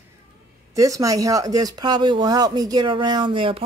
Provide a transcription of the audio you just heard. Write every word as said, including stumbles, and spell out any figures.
This might help. This probably will help me get around the apartment.